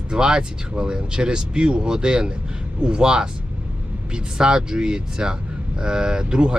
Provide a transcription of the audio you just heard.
20 хвилин, через півгодини у вас підсаджується друга.